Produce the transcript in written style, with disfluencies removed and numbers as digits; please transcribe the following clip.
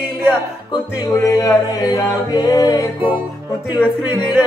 Contigo llegaré a viejo, contigo escribiré.